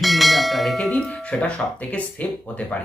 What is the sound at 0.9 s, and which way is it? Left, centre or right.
Speech, centre.